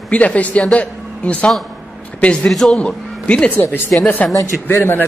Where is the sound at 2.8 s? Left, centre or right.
Centre.